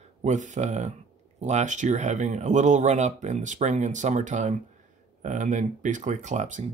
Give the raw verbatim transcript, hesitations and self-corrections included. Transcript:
with uh, last year having a little run up in the spring and summertime, uh, and then basically collapsing.